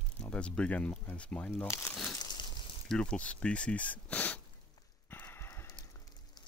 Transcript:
Not as big as mine though. Beautiful species.